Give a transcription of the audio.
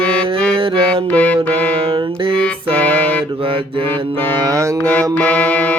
చేరను రండి సర్వజనాంగమా.